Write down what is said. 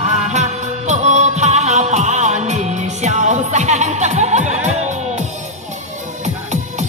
不怕把你小三当。